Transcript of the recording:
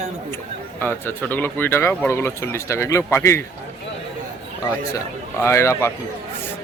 আচ্ছা, ছোটোগুলো 20 টাকা, বড়গুলো 40 টাকা। এগুলো পাখির? আচ্ছা, পায়রা পাখি।